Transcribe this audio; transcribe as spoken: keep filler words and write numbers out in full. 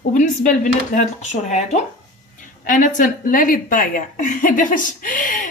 وبالنسبة للبنات لهاد القشور هادو أنا تن... لا للضياع هذا فاش.